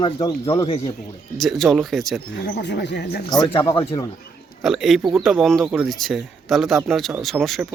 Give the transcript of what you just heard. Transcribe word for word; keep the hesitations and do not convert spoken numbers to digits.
আমরা জল জলও খেয়েছি এই পুকুরে। যে- জলও খেয়েছেন। কারোর চাপা কল ছিল না। তাহলে এই পুকুরটা বন্ধ করে দিচ্ছে, তাহলে তো আপনার স- সমস্যায়।